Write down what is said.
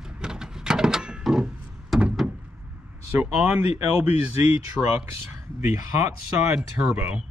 So on the LBZ trucks, the hot side turbo,